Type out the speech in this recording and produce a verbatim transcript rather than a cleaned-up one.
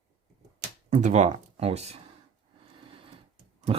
Два. Ось.